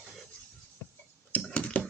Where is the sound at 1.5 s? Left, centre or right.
Centre.